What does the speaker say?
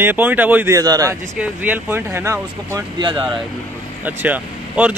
ये पॉइंट है वो ही दिया जा रहा है। हाँ, जिसके रियल पॉइंट है ना उसको पॉइंट दिया जा रहा है बिल्कुल। अच्छा, और।